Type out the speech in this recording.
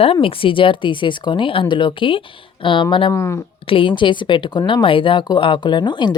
Mixie jar తీసేసుకొని అందులోకి మనం క్లీన్ చేసి పెట్టుకున్న మైదాకు ఆకులను.